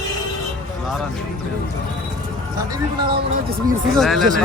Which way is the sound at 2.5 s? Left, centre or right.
Centre.